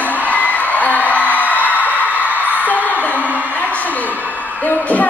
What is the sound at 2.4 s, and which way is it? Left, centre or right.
Music, left.